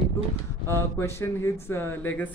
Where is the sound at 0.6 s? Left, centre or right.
Left.